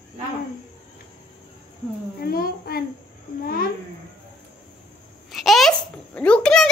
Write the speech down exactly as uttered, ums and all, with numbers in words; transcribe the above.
Mom. Mom. ए, रुक ना।